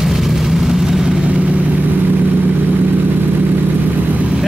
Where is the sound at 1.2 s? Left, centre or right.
Right.